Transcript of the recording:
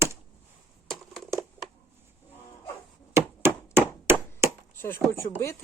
Ще ж хочу бити.